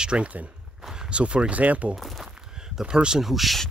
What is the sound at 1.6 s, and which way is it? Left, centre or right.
Speech, right.